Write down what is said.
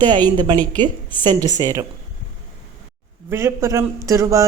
5 மணிக்கு சென்று சேரும். விழுப்புரம்.